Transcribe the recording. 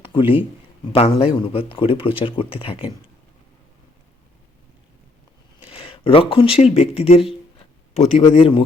গুলি বাংলায় অনুবাদ করে প্রচার করতে থাকেন। রক্ষণশীল ব্যক্তিদের প্রতিবাদের।